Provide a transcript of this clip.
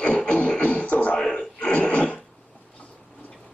正常人。